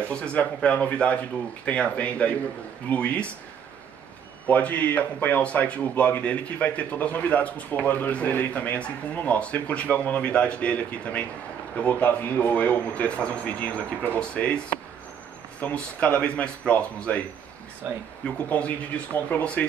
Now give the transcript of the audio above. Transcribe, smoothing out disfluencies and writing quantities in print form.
Se vocês quiserem acompanhar a novidade do que tem à venda aí do Luiz, pode acompanhar o site, o blog dele, que vai ter todas as novidades com os colaboradores dele aí também, assim como no nosso. Sempre quando tiver alguma novidade dele aqui também, eu vou estar vindo, ou eu, o Mutreto, fazer uns vidinhos aqui pra vocês. Estamos cada vez mais próximos aí. Isso aí. E o cupomzinho de desconto pra vocês.